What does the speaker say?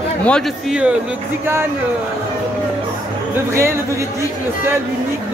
Moi, je suis le Tzigane, le vrai, le véridique, le seul, l'unique.